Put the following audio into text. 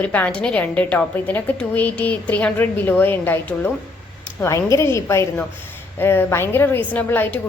ഒരു പാൻറ്റിന് രണ്ട് ടോപ്പ്. ഇതിനൊക്കെ 280, 300 ബിലോയേ ഉണ്ടായിട്ടുള്ളൂ. ഭയങ്കര ചീപ്പായിരുന്നു. ഭയങ്കര റീസണബിളായിട്ട്.